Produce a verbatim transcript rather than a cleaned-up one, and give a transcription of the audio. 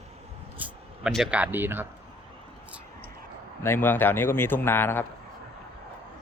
บรรยากาศดีนะครับ ในเมืองแถวนี้ก็มีทุ่งนานะครับ